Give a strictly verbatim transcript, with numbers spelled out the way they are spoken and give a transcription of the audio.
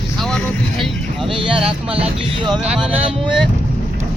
ખાવાનું તો થઈ ગયું. હવે યાર હાથમાં લાગી ગયો હવે મારે આનું નામ હું હે?